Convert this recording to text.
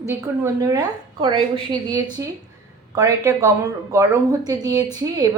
দেখুন বন্ধুরা, কড়াই বসিয়ে দিয়েছি, কড়াইটা গরম হতে দিয়েছি।